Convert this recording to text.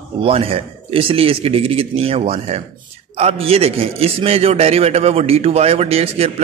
1 है, इसलिए इसकी डिग्री कितनी है, 1 है। अब ये देखें, इसमें जो डेरिवेटिव है वो d2y over dx square।